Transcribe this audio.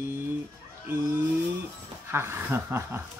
いいははは。